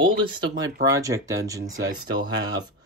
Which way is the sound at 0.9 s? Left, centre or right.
Centre.